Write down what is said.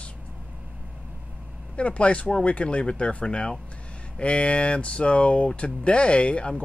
in a place where we can leave it there for now. And so today I'm